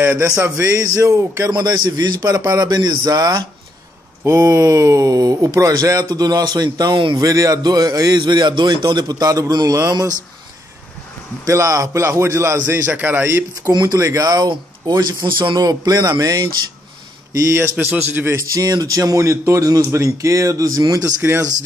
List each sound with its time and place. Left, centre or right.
0.0 s a man's voice: right
0.6 s speech: right
1.7 s a man's voice: right
4.2 s speech: right
7.6 s a man's voice: right
11.4 s a man's voice: right
12.8 s a man's voice: right
13.6 s a man's voice: right
13.9 s speech: right
15.5 s a man's voice: right
16.2 s speech: right
17.4 s a man's voice: right
17.7 s a man's voice: right
18.5 s a man's voice: right